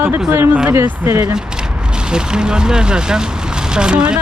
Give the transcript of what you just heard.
Aldıklarımızı gösterelim. Hepsini gördüler zaten. Sadece Sonra.